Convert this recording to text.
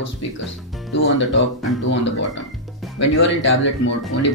Speakers, 2 on the top and 2 on the bottom. When you are in tablet mode, only